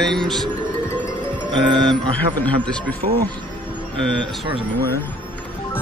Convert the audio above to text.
Games. I haven't had this before, as far as I'm aware.